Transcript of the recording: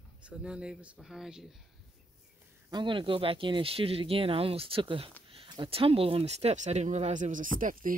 So no neighbors behind you. I'm going to go back in and shoot it again. I almost took a tumble on the steps. I didn't realize there was a step there.